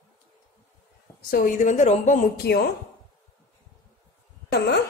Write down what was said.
So இது வந்து ரொம்ப முக்கியம். நம்ம